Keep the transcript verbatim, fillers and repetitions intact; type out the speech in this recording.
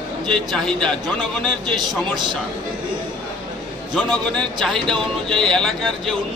যে চাহিদা, জনগণের যে সমস্যা, জনগণের চাহিদা অনুযায়ী এলাকার যে।